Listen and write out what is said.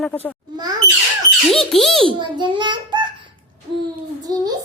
মা। কি কি? তোমার জন্য একটা জিনিস।